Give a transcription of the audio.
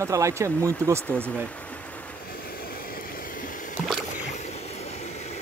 Ultralight é muito gostoso, velho.